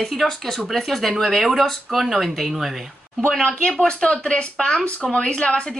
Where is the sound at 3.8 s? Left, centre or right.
Left.